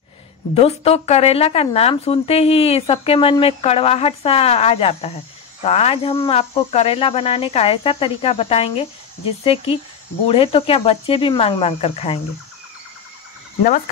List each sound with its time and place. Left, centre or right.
0.6 s speech: centre